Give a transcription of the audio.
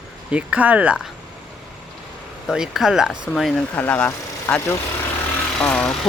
이 칼라, 또 이 칼라, 숨어있는 칼라가 아주.